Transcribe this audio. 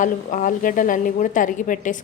ఆలుగడ్డలు అన్నీ కూడా తరిగి పెట్టేసి.